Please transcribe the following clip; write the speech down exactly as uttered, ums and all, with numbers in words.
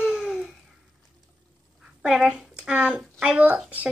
Whatever. Um, I will show